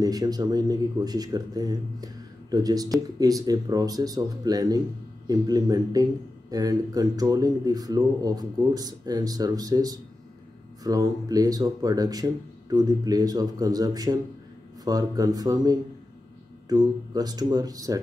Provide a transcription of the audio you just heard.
समझने की कोशिश करते हैं। Logistic is a process of planning, implementing and controlling the flow of goods and services from place of production to the place of consumption for confirming to customer.